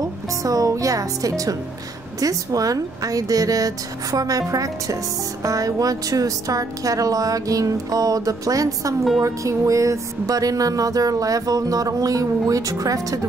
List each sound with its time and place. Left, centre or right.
0.4 s music: right